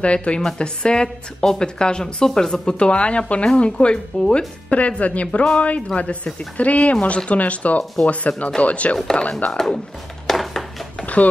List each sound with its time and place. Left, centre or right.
0.0 s speech: left
1.0 s speech: centre
1.8 s speech: left
2.8 s speech: left
4.6 s speech: left
10.2 s a sound: centre
11.2 s speech: left